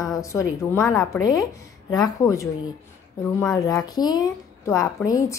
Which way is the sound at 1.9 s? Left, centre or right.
Centre.